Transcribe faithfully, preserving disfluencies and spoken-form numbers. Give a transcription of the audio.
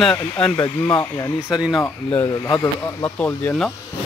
الآن بعد ما يعني سالينا هذا la tôle ديالنا.